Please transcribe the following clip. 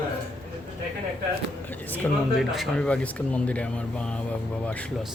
ISKCON মন্দির, Swamibagh ISKCON মন্দিরে আমার মা বাবা আসলো।